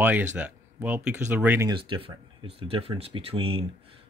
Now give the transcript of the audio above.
Why is that? Well, because the rating is different. It's the difference between